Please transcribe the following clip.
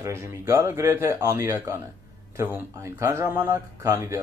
Ռեժիմի գալը գրեթե անիրական է թվում այնքան ժամանակ, քանի դեռ։